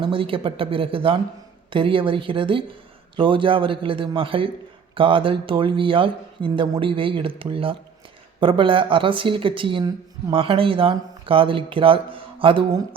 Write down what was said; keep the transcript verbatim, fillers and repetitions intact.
அனுமதிக்கப்பட்ட பிறகுதான் தெரிய வருகிறது, ரோஜா அவர்களது மகள் காதல் தோல்வியால் இந்த முடிவை எடுத்துள்ளார். பிரபல அரசியல் கட்சியின் மகனை தான் காதலிக்கிறார். அதுவும்.